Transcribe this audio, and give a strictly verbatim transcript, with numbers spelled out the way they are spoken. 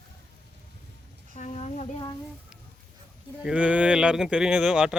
வாங்க வாங்க, அப்படியே வாங்க. இது எல்லாருக்கும் தெரியும். இது வாட்டர்.